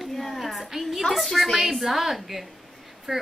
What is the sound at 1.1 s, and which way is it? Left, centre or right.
A woman's voice, centre.